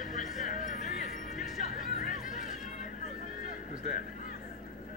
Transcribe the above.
Who's that?